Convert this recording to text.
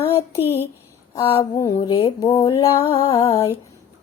આવું રે બોલાય.